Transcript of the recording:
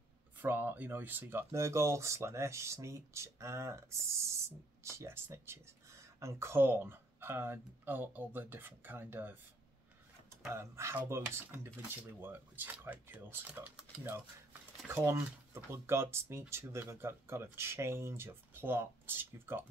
From, you know, so you got Nurgle, Slaanesh, Sneech, Snitches, and Khorne, and all the different kind of how those individually work, which is quite cool. So you've got, you know, Khorne, the Blood God, Sneech, the god of change, of plot. You've got